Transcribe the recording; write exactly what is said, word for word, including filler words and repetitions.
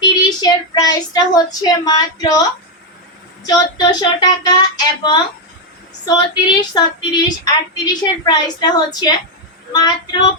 তিরিশের প্রাইসটা হচ্ছে মাত্র চোদ্দোশো টাকা এবং চৌত্রিশ, ছত্রিশ, আটত্রিশের প্রাইসটা হচ্ছে মাত্র।